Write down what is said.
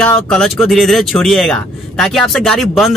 और क्लच को धीरे धीरे छोड़िएगा ताकि आपसे गाड़ी बंद।